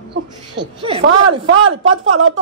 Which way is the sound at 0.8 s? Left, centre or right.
Centre.